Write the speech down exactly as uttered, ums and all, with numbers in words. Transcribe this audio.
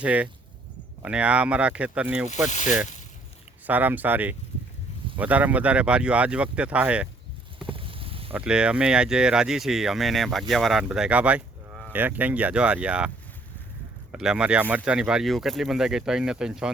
છે અને આ અમારા ખેતરની ઉપજ છે સારામાં સારી. વધારેમાં વધારે ભારીઓ આજ વખતે થાહે, એટલે અમે આજે રાજી છીએ, અમે ને ભાગ્યાવાળા બધા. કા ભાઈ, હે ક્યાં ગયા? જો આર્યા. એટલે અમારી આ મરચાની ભારીઓ કેટલી બંધાઈ ગઈ? ત્રણ ને ત્રણ છ.